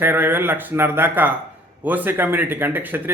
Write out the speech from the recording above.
1,20,000, 1.5 లక్ష దాకా ఓసీ కమ్యూనిటీకి అంటే క్షత్రియ.